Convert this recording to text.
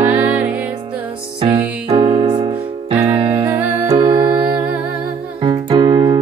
Wide as the seas. I love.